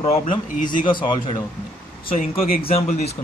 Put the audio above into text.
Problem ఈజీగా solve చేయడం అవుతుంది. సో ఇంకొక ఎగ్జాంపుల్ తీసుకుందాం.